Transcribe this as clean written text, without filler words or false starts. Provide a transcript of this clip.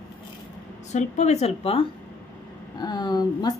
ಸ್ವಲ್ಪವೇ ಸ್ವಲ್ಪ.